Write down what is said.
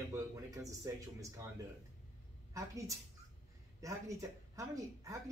Handbook when it comes to sexual misconduct? How can you? How can you?